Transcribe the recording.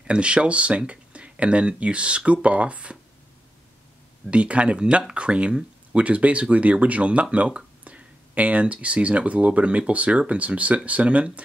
And the shells sink, and then you scoop off the kind of nut cream, which is basically the original nut milk, and you season it with a little bit of maple syrup and some cinnamon.